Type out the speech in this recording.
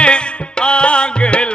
आग।